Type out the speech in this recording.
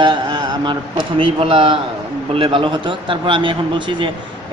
আমার প্রথমেই বললে ভালো হতো। তারপর আমি এখন বলছি যে।